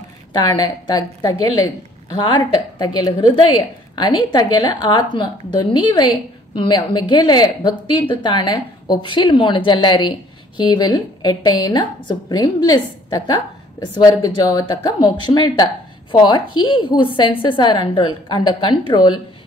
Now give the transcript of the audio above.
ताणें तागेले हार्ट, तागेले हृदय आनी तागेले आत्म दोन्नीवय मेगेले भक्तींत ताणें ओपशील म्हूण जाल्यार he will attain supreme bliss. ताका स्वर्ग जो ताका मोक्ष मेळटा. For he whose senses are under control.